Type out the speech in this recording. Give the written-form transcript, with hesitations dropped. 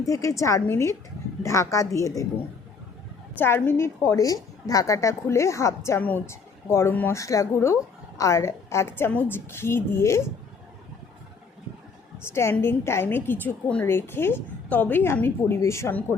থেকে 4 মিনিট ঢাকা দিয়ে দেব। 4 মিনিট পরে ঢাকাটা খুলে হাফ চামচ গরম মশলা গুঁড়ো আর 1 চামচ ঘি দিয়ে স্ট্যান্ডিং টাইমে কিছুক্ষণ রেখে তবেই আমি পরিবেশন।